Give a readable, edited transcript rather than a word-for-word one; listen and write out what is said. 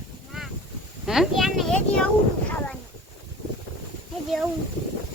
હે? હજી આને હજી અવળું થવાનું, હજી અવળું.